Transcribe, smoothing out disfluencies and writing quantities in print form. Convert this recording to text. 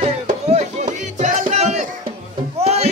कोही जलन।